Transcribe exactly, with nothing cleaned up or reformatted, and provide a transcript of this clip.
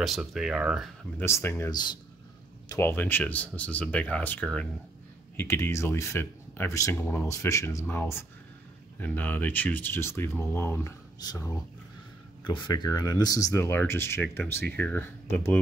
Aggressive they are. I mean, this thing is twelve inches. This is a big Oscar, and he could easily fit every single one of those fish in his mouth. And uh, they choose to just leave them alone. So go figure. And then this is the largest Jake Dempsey here, the blue.